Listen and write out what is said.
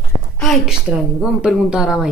Ai, que estranho. Vamos perguntar à mãe.